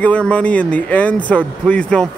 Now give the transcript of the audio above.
Regular money in the end, so please don't.